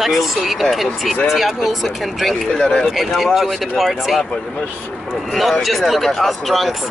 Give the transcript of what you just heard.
So even Tiago also can drink and enjoy the party. Not just look at us drunks.